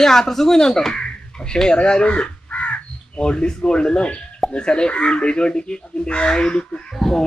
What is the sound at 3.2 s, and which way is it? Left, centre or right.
Speech, left.